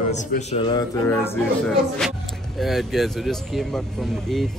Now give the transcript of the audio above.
Special authorization. Alright guys, we just came back from the